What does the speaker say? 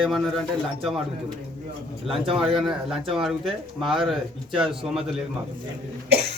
ఏమన్నారు అంటే లంచం అడుగుతున్నారు. లంచం అడిగితే మా దగ్గర ఇచ్చే స్తోమత లేదు మాకు.